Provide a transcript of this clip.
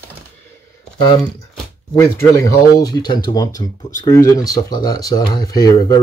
With drilling holes, you tend to want to put screws in and stuff like that. So I have here a very